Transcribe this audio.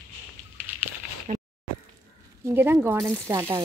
இங்கே தான் garden start ஆகுது.